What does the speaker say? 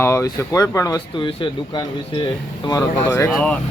વિશે, કોઈ પણ વસ્તુ વિશે, દુકાન વિશે તમારો થોડો.